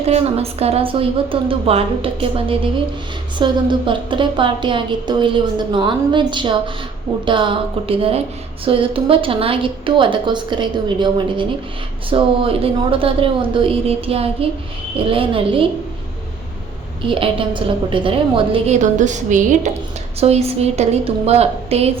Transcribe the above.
ನಮಸ್ಕಾರ. ಸೊ ಇವತ್ತೊಂದು ಬಾಡೂಟಕ್ಕೆ ಬಂದಿದ್ದೀವಿ. ಸೊ ಇದೊಂದು ಬರ್ತ್ಡೇ ಪಾರ್ಟಿ ಆಗಿತ್ತು. ಇಲ್ಲಿ ಒಂದು ನಾನ್ ವೆಜ್ ಊಟ ಕೊಟ್ಟಿದ್ದಾರೆ. ಸೊ ಇದು ತುಂಬ ಚೆನ್ನಾಗಿತ್ತು, ಅದಕ್ಕೋಸ್ಕರ ಇದು ವಿಡಿಯೋ ಮಾಡಿದ್ದೀನಿ. ಸೊ ಇಲ್ಲಿ ನೋಡೋದಾದರೆ ಒಂದು ಈ ರೀತಿಯಾಗಿ ಎಲೆಯಲ್ಲಿ ಈ ಐಟಮ್ಸ್ ಎಲ್ಲ ಕೊಟ್ಟಿದ್ದಾರೆ. ಮೊದಲಿಗೆ ಇದೊಂದು ಸ್ವೀಟ್. ಸೊ ಈ ಸ್ವೀಟಲ್ಲಿ ತುಂಬ ಟೇಸ್ಟ್.